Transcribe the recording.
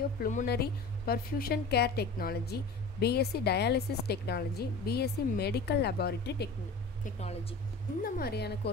Pulmonary perfusion care technology, BSc dialysis technology, BSc medical laboratory technology. இந்த மாதிரியான.